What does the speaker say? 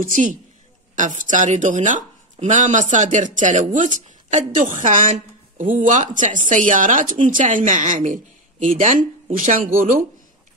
أفترض هنا ما مصادر التلوث؟ الدخان هو تاع السيارات ونتاع المعامل. إذا وش نقولوا؟